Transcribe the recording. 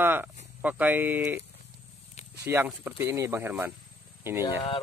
Pakai siang seperti ini Bang Herman ininya.